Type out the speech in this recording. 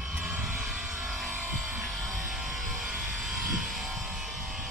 (no speech)